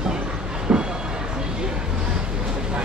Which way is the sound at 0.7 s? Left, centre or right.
Right.